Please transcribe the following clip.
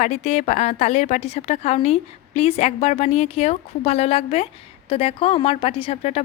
বাড়িতে তালের পাটিসাপটা খাওনি, প্লিজ একবার বানিয়ে খেয়েও, খুব ভালো লাগবে। তো দেখো আমার পাটিসাপটাটা।